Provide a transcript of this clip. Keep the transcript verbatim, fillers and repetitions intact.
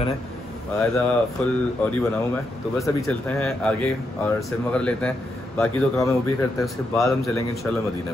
मैंने बाकायदा full Audi बनाऊँ मैं। तो बस अभी चलते हैं आगे और सिम वगैरह लेते हैं, बाकी जो काम है वो भी करते हैं, उसके बाद हम चलेंगे इंशाल्लाह मदीना।